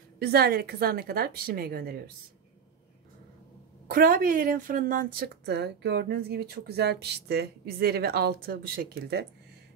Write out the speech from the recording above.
Üzerleri kızarana kadar pişirmeye gönderiyoruz. Kurabiyelerin fırından çıktı. Gördüğünüz gibi çok güzel pişti. Üzeri ve altı bu şekilde.